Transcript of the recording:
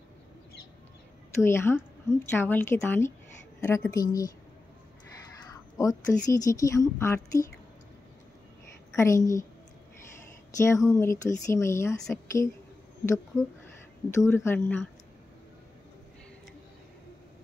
तो यहाँ हम चावल के दाने रख देंगे और तुलसी जी की हम आरती करेंगे। जय हो मेरी तुलसी मैया, सबके दुख को दूर करना।